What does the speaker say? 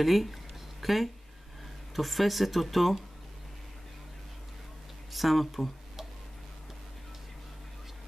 שלי, אוקיי? תופסת אותו, שמה פה.